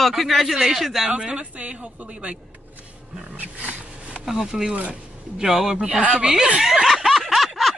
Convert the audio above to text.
Congratulations, Amber. I was gonna say hopefully, like, never mind. Hopefully what? Joe will propose to me?